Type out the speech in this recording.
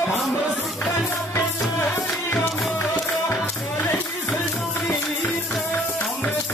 Amb सुट्टन।